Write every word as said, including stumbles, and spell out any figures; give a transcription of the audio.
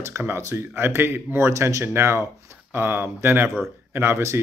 To come out. So I pay more attention now um, than ever, and obviously.